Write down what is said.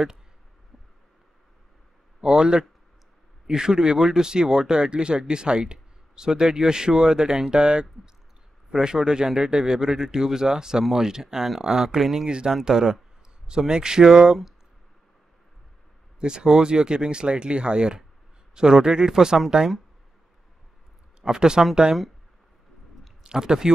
All the you should be able to see water at least at this height, so that you are sure that entire freshwater generator evaporator tubes are submerged and cleaning is done thorough. So make sure this hose you are keeping slightly higher. So rotate it for some time. After some time, after few